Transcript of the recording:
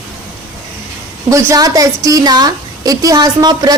ગુજરાત એસટીના ઇતિહાસમાં.